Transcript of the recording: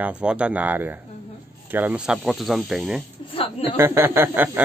A avó da Nária. Que ela não sabe quantos anos tem, né? Sabe não.